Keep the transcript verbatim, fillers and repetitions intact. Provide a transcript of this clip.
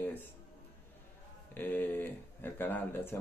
Es eh, el canal de H.